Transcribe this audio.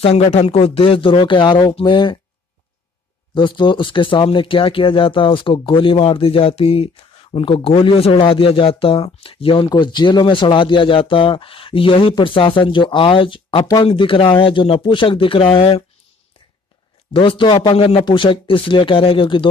संगठन को देशद्रोह के आरोप में दोस्तों उसके सामने क्या किया जाता, उसको गोली मार दी जाती, उनको गोलियों से उड़ा दिया जाता या उनको जेलों में सड़ा दिया जाता। यही प्रशासन जो आज अपंग दिख रहा है, जो नपुंसक दिख रहा है। दोस्तों अपंग और नपुंसक इसलिए कह रहे हैं क्योंकि।